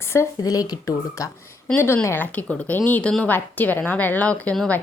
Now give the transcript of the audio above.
ഇതിലേക്ക് ഇട്ട് കൊടുക്കുക. എന്നിട്ടൊന്ന് ഇളക്കി കൊടുക്കുക. ഇനി ഇതൊന്ന് വറ്റി വരണം. ആ വെള്ളമൊക്കെ ഒന്ന്.